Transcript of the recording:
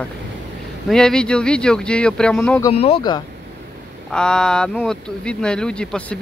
Но я видел видео, где ее прям много-много. А, ну вот видно, люди пособирали.